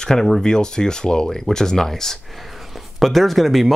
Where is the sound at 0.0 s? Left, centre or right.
Centre.